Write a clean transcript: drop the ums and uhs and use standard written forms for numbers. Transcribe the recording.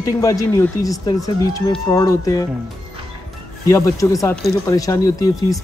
चीटिंगबाजी नहीं होती जिस तरह से बीच में फ्रॉड होते हैं या बच्चों के साथ में जो परेशानी होती है फीस।